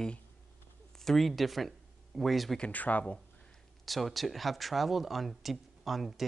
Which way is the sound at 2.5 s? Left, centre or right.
Left.